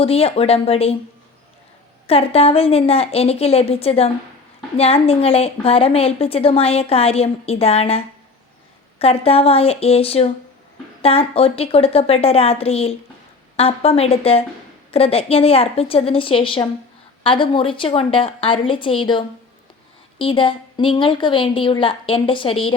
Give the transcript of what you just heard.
പുതിയ ഉടമ്പടി. കർത്താവിൽ നിന്ന് എനിക്ക് ലഭിച്ചതും ഞാൻ നിങ്ങളെ ഭരമേൽപ്പിച്ചതുമായ കാര്യം ഇതാണ്. കർത്താവായ യേശു താൻ ഒറ്റിക്കൊടുക്കപ്പെട്ട രാത്രിയിൽ അപ്പമെടുത്ത് കൃതജ്ഞതയർപ്പിച്ചതിനു ശേഷം അത് മുറിച്ചുകൊണ്ട് അരുളിച്ചെയ്തു, ഇത് നിങ്ങൾക്ക് വേണ്ടിയുള്ള എന്റെ ശരീരം.